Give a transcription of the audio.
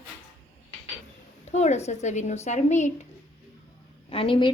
थोडंसं चवीनुसार मीठ आणि मीठ.